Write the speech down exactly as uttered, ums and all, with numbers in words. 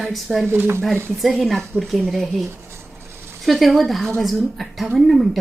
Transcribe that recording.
वर विविध भारतीचं हे नागपूर केंद्र आहे. श्रोते हो, दहा वाजून अठ्ठावन्न मिनिटं.